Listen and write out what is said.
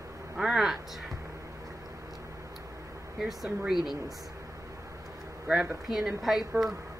All right. Here's some readings. Grab a pen and paper.